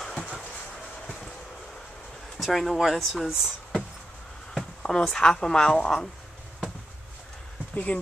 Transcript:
During the war, this was almost half a mile long. You can